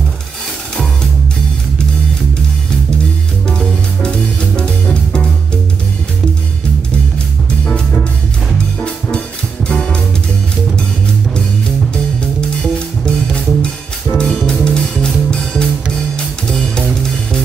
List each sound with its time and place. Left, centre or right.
3.4 s music: centre
8.8 s music: centre
11.9 s music: centre